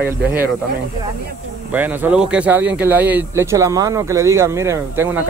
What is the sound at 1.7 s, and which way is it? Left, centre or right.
Speech, centre.